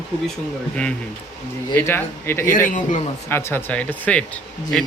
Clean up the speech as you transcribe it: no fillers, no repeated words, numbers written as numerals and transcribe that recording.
খুবই সুন্দর এটা। হুম হুম জি, এটা ইয়ারিং ওগুলো আছে। আচ্ছা আচ্ছা, এটা সেট। জি।